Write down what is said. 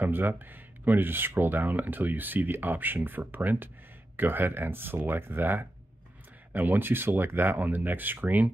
Comes up, you're going to just scroll down until you see the option for print. Go ahead and select that. And once you select that on the next screen,